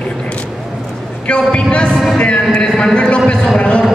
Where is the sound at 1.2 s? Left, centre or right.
Left.